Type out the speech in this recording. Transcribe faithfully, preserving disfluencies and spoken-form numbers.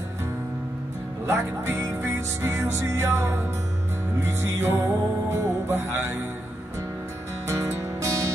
Like a thief, it steals the young and leaves the old behind.